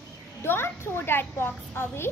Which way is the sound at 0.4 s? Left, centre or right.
Left.